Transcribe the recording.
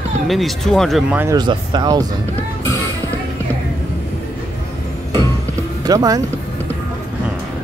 Mini's 200, Miner's 1,000. Come on.